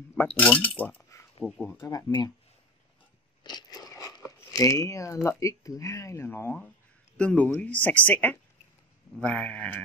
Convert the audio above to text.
Bát uống của các bạn mèo. Cái lợi ích thứ hai là nó tương đối sạch sẽ và.